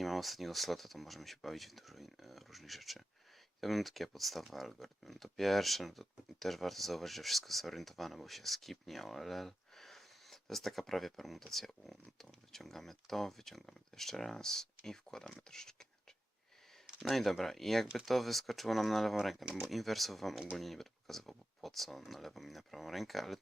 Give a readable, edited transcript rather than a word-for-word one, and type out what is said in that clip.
Nie mam ostatniego slota, to możemy się bawić w dużo różnych rzeczy. To będą takie podstawowe algorytmy. No to pierwsze, no to też warto zauważyć, że wszystko jest orientowane, bo się skipnie OLL. To jest taka prawie permutacja U. No to wyciągamy to jeszcze raz i wkładamy troszeczkę inaczej. No i dobra, i jakby to wyskoczyło nam na lewą rękę, no bo inwersów wam ogólnie nie będę pokazywał, bo po co na lewą i na prawą rękę, ale